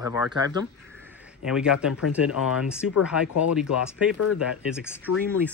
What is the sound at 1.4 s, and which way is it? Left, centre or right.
Speech, centre.